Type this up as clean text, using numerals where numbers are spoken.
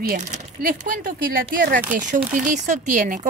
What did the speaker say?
Bien, les cuento que la tierra que yo utilizo tiene,